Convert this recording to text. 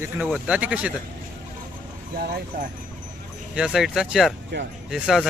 1.90. दाती कशी तर? चार आहे, सहा. या साईडचा चार. चार. हे सहा.